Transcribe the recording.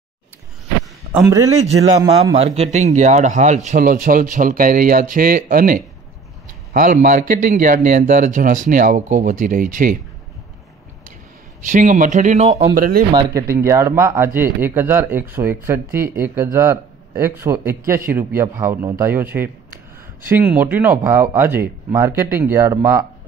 અમરેલી જિલ્લામાં marketing yard હાલ છલોછલ છલકાઈ રહ્યા છે અને હાલ માર્કેટિંગ યાર્ડની અંદર જણસની આવકો વધી રહી છે. સિંગ મઠડીનો અમરેલી માર્કેટિંગ યાર્ડમાં આજે 1161થી 1181 રૂપિયા ભાવ નોંધાયો છે. સિંગ મોટીનો ભાવ આજે માર્કેટિંગ યાર્ડમાં.